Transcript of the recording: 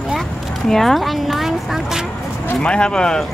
Yeah. Yeah? Kind of annoying sometimes. You might have a